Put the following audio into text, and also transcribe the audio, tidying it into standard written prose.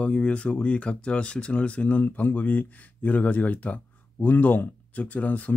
위해서 우리 각자 실천할 수 있는 방법이 여러 가지가 있다. 운동, 적절한 수면.